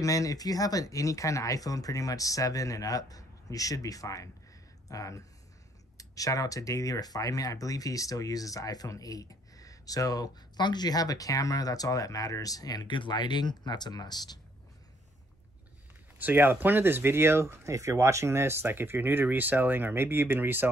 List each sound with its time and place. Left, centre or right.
0.0 s speech: left
16.2 s speech: right